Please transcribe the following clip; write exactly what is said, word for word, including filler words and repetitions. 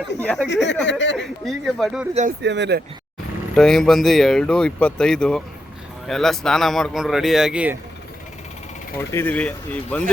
ಹೀಗೆ ಬಡವರು ಜಾಸ್ತಿ. ಆಮೇಲೆ ಟೈಮ್ ಬಂದು ಎರಡು ಇಪ್ಪತ್ತೈದು. ಎಲ್ಲ ಸ್ನಾನ ಮಾಡ್ಕೊಂಡು ರೆಡಿಯಾಗಿ ಹೊರಟಿದ್ವಿ. ಈಗ ಬಂದು.